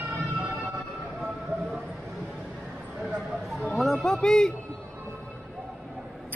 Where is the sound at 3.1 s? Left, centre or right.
Centre.